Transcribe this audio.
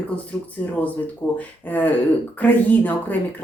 Реконструкції розвитку, країни, окремі.